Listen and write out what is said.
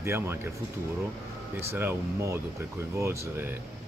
Guardiamo anche al futuro e sarà un modo per coinvolgere.